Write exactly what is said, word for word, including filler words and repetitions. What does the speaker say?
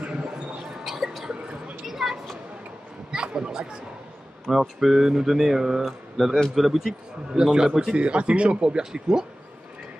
Pas dans l'axe. Alors tu peux nous donner euh, l'adresse de la boutique, le nom de la boutique? C'est Racing Shop à Auberchicourt.